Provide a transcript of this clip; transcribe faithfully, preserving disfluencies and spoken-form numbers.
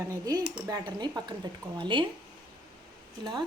అనేది ఇప్పుడు బ్యాటర్ని పక్కన పెట్టుకోవాలి. ఇలా.